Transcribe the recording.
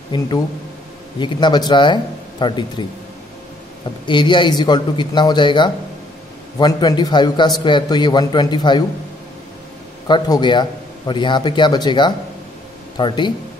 Into ये कितना बच रहा है 33। अब area is equal to कितना हो जाएगा 125 का स्क्वायर, तो ये 125 कट हो गया और यहाँ पे क्या बचेगा 33।